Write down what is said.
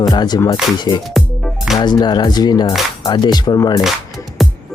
રાજમાંથી છે. રાજના રાજવીના આદેશ પ્રમાણે.